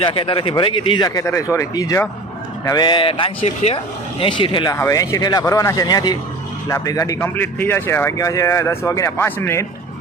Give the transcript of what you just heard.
બીજા ખેતરેથી ભરાઈ ગઈ, ત્રીજા ખેતરે, સોરી, ત્રીજા. હવે ટાઉનશીપ છે 80 ઠેલા. હવે 80 ઠેલા ભરવાના છે ત્યાંથી, એટલે આપણી ગાડી કમ્પ્લીટ થઈ જશે. વાગ્યા છે 10 વાગીને 5 મિનિટ.